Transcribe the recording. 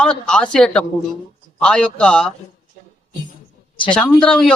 కాసేటప్పుడు ఆ యొక్క చంద్రం.